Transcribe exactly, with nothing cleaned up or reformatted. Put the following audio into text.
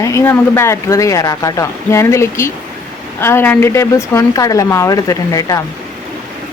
ഇനി നമുക്ക് ബാറ്റർ തയ്യാറാക്കാം കേട്ടോ. ഞാനിതിലേക്ക് രണ്ട് ടേബിൾ സ്പൂൺ കടലമാവ് എടുത്തിട്ടുണ്ട് കേട്ടോ.